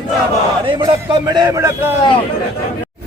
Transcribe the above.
പണിമുടക്കം, ഇടമുടക്കം.